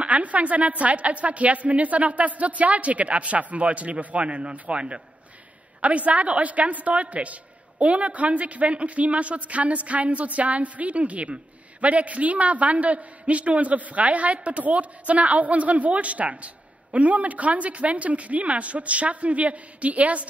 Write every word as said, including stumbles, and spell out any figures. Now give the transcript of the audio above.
Anfang seiner Zeit als Verkehrsminister noch das Sozialticket abschaffen wollte, liebe Freundinnen und Freunde. Aber ich sage euch ganz deutlich, ohne konsequenten Klimaschutz kann es keinen sozialen Frieden geben, weil der Klimawandel nicht nur unsere Freiheit bedroht, sondern auch unseren Wohlstand. Und nur mit konsequentem Klimaschutz schaffen wir die erste